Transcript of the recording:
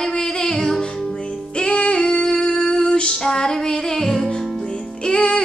With you, with you, shawty with you, with you.